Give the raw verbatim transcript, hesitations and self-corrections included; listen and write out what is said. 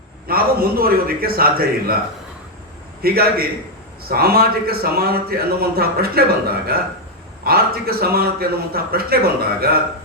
ನಾವು ಮುಂದುವರಿಯೋದಕ್ಕೆ ಸಾಧ್ಯ ಇಲ್ಲ. ಹೀಗಾಗಿ ಸಾಮಾಜಿಕ ಸಮಾನತೆ ಅನ್ನುವಂತಹ ಪ್ರಶ್ನೆ ಬಂದಾಗ, ಆರ್ಥಿಕ ಸಮಾನತೆ ಅನ್ನುವಂತಹ ಪ್ರಶ್ನೆ ಬಂದಾಗ.